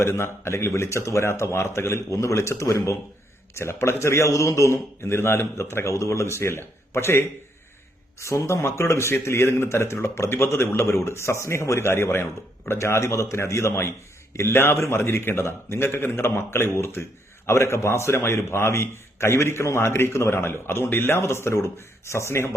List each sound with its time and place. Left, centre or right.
0.0 s a man's voice: left